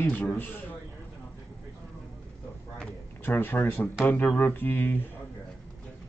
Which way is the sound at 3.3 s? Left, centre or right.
Left.